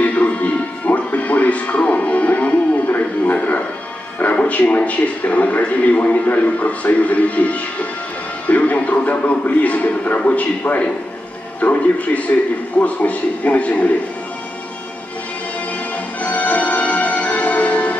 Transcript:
И другие, может быть, более скромные, но не менее дорогие награды. Рабочие Манчестера наградили его медалью профсоюза литейщиков. Людям труда был близок этот рабочий парень, трудившийся и в космосе, и на земле.